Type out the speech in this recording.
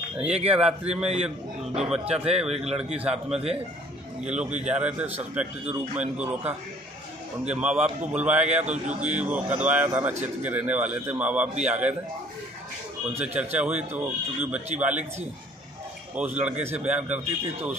ये क्या रात्रि में ये दो बच्चा थे, एक लड़की साथ में थे, ये लोग ही जा रहे थे, सस्पेक्ट के रूप में इनको रोका, उनके माँ बाप को बुलवाया गया, तो चूँकि वो कदवाया थाना क्षेत्र के रहने वाले थे, माँ बाप भी आ गए थे, उनसे चर्चा हुई तो चूँकि बच्ची बालिग थी, वो उस लड़के से प्यार करती थी, तो।